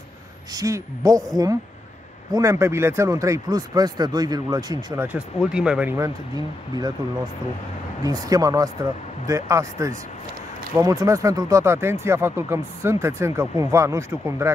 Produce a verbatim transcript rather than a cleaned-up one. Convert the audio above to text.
Și Bochum. Punem pe bilețel un trei plus peste doi virgulă cinci în acest ultim eveniment din biletul nostru, din schema noastră de astăzi. Vă mulțumesc pentru toată atenția, faptul că sunteți încă cumva, nu știu cum drag.